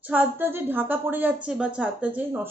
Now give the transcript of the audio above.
ছাদটা যে ঢাকা পড়ে যাচ্ছে বা ছাদটা যে নষ্ট।